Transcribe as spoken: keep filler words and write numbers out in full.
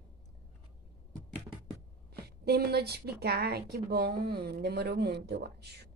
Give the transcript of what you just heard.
Terminou de explicar, que bom. Demorou muito, eu acho.